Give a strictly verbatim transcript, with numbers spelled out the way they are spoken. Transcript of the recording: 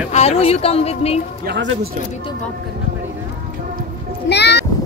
Aaru, you come with me. यहाँ से घुस जाओ। अभी तो वॉक करना पड़ेगा।